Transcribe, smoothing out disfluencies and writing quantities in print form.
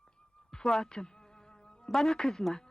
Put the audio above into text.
Fuat'ım, bana kızma.